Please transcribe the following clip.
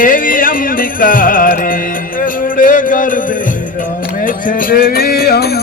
દેવી અંબિકા રે. રૂડે ગરબે રમે છે દેવી.